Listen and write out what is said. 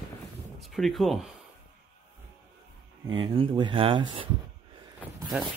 It's pretty cool. And we have that.